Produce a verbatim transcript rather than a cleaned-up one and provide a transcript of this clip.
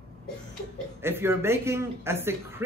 If you're making a secretion